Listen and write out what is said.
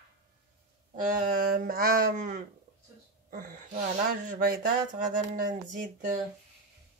مع voilà جوج بيضات. غادا نزيد.